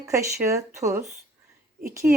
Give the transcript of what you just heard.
Kaşığı tuz, 2.